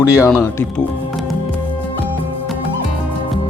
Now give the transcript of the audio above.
കൂടിയാണ് ടിപ്പു.